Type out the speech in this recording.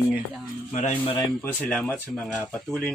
Maraming maraming po salamat sa mga patuloy.